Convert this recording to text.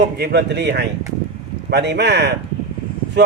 มหยิบลอตเตอรี่ให้ บัดนี้มา